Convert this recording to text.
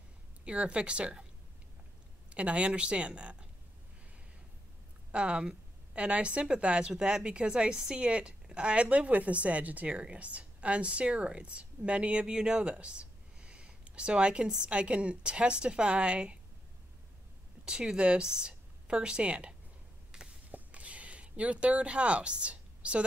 You're a fixer. And I understand that. And I sympathize with that because I see it. I live with a Sagittarius on steroids. Many of you know this. So I can testify to this firsthand. Your third house. So